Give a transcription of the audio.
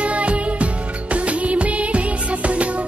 आई, तू ही मेरे सपनों।